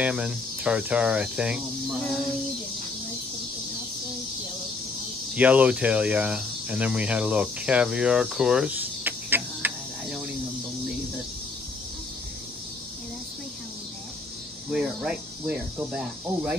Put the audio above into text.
Salmon tartare, I think. Oh my. No, you didn't. You had something else like yellowtail. Yellowtail, yeah. And then we had a little caviar course. God, I don't even believe it. Yeah, that's my halibut. Where? Right where? Go back. Oh, right.